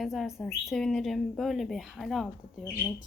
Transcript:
Yazarsanız sevinirim. Böyle bir hal aldı diyorum.